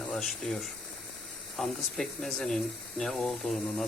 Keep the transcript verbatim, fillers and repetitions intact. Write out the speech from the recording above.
Başlıyor. Andız pekmezinin ne olduğunu, nasıl